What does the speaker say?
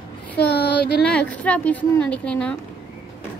So இதெல்லாம் extra பீஸ்னு நினைக்கிறேன் நான்.